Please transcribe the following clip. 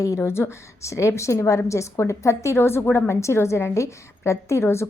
ఈరోజు రేపు శనివారం చేసుకోండి. ప్రతిరోజు కూడా మంచి రోజేనండి. ప్రతిరోజు.